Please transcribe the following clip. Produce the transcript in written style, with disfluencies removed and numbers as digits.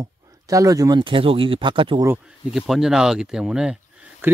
잘라주면 계속 이게 바깥쪽으로 이렇게 번져나가기 때문에.